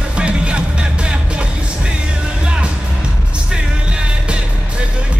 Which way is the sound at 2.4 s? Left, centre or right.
Centre.